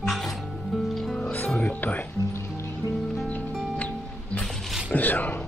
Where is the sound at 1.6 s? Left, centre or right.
Left.